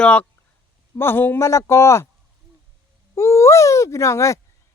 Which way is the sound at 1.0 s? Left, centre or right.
Left.